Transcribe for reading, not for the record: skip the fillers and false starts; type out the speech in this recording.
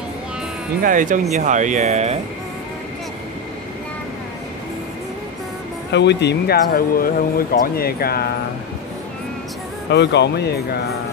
點解你中意佢嘅？佢會點㗎？佢會唔會講嘢㗎？佢會講乜嘢㗎？